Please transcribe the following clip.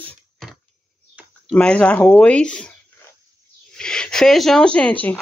Mais arroz. Feijão, gente.